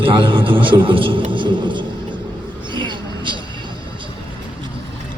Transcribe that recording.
তালের মাধ্যমে শুরু করছি।